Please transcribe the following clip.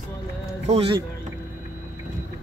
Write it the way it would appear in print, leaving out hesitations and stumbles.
فوزي.